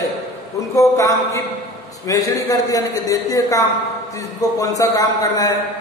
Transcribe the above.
उनको काम की वहचणी करती है, यानी कि देती है काम, जिसको कौन सा काम करना है।